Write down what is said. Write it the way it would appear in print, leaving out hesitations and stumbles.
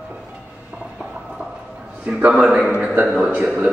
Xin cảm ơn anh Tân hội trưởng Lâm.